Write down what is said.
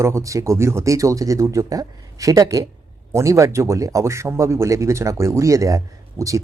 হচ্ছে, গভীর হতেই চলছে যে দুর্যোগটা, সেটাকে অনিবার্য বলে, অবশ্যম্ভাবী বলে বিবেচনা করে উড়িয়ে দেওয়া উচিত।